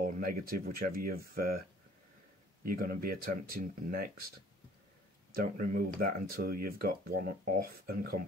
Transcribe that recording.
Or negative, whichever you're going to be attempting next. Don't remove that until you've got one off and